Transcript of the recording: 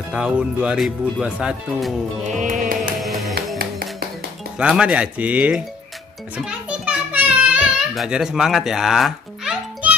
Tahun 2021. Selamat ya, Aci. Terima kasih, Papa. Belajarnya semangat ya. Oke.